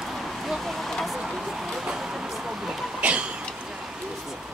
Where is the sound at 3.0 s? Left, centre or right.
Right.